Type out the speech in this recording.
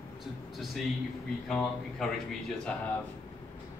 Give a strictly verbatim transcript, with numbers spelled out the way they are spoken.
To, to see if we can't encourage media to have.